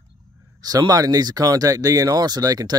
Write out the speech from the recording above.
Somebody needs to contact DNR so they can take